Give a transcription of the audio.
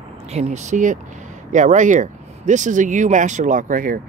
Can you see it? Yeah, right here. This is a U Masterlock right here.